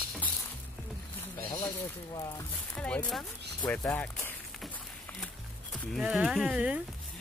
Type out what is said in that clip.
Say hello to everyone. Hello everyone. We're back. Hello.